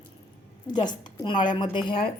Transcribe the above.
जास्त उन्हाळ्यामध्ये ह्या.